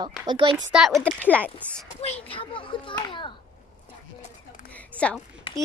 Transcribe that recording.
We're going to start with the plants. Wait, how about Hudaya? So,